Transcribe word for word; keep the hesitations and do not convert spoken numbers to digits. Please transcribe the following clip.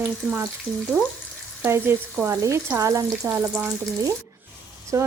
మార్చుకుంటూ ఫ్రై చేసుకోవాలి. చాలా అంటే చాలా బాగుంటుంది. సో.